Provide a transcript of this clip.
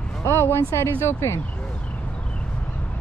Oh, one side is open. Yeah.